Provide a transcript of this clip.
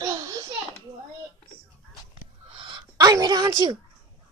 You said what? I'm ready to hunt you.